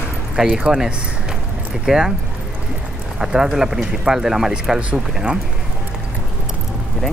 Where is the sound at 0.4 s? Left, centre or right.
Centre.